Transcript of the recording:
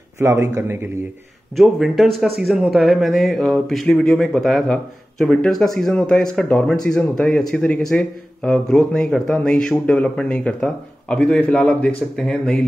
Flowering करने के लिए। जो विंटर्स का सीज़न होता है, मैंने पिछली वीडियो में एक बताया था, जो विंटर्स का सीज़न होता है इसका डॉर्मेंट सीज़न होता है, ये अच्छी तरीके से ग्रोथ नहीं करता, नई शूट डेवलपमेंट नहीं करता। अभी तो ये फिलहाल आप देख सकते हैं नई